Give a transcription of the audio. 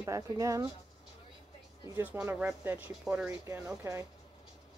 Back again. You just want to rep that you Puerto Rican, okay.